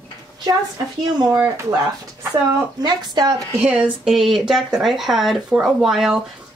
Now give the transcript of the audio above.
Just a few more left. So next up is a deck that I've had for a while.